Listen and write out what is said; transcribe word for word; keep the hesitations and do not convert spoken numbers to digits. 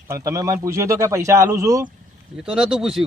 પણ તમે મને પૂછ્યું હતું કે પૈસા આલું છું? એ તો નતું પૂછ્યું.